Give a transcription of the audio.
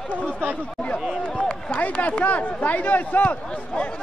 سعید وسط، سعید و احسان.